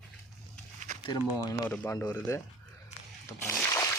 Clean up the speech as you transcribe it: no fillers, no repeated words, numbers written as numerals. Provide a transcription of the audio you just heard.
திரும்பவும் இன்னொரு பாண்டு வருது.